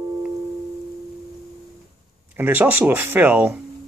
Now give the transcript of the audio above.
And there's also a fill.